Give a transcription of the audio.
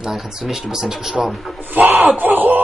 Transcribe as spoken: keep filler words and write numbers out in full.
Nein, kannst du nicht, du bist ja nicht gestorben. Fuck, warum?